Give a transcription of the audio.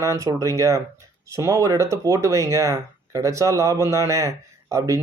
சொல்கிறீங்க, சும்மா ஒரு இடத்த போட்டு வைங்க, கிடைச்சா லாபம் தானே அப்படின்னு.